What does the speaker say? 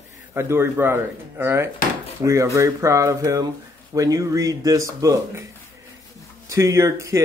Adori Broderick, all right? We are very proud of him. When you read this book to your kids,